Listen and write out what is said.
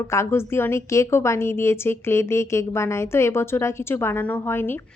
কাগজ দিয়ে অনেক কেকও বানিয়ে দিয়েছে, ক্লে দিয়ে কেক বানায়। তো এবছর আর কিছু বানানো হয়নি।